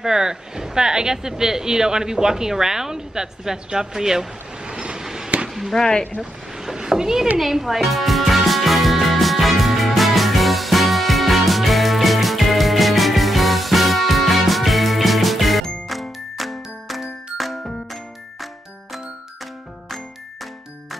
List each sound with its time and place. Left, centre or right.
0.0 s speech: centre
4.6 s train: right
5.5 s chop: centre
5.8 s speech: centre
6.5 s vehicle: centre
7.3 s music: centre